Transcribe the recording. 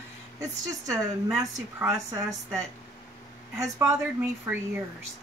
It's just a messy process that has bothered me for years.